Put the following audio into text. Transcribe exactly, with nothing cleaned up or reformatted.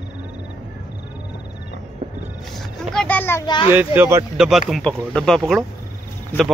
हमको डर लग रहा है। ये डब्बा डब्बा तुम पकड़ो, डब्बा पकड़ो, डब्बा।